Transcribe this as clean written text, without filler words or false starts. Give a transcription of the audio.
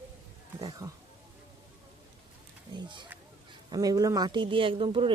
দেখো, এই আমি এগুলো মাটি দিয়ে একদম পুরো।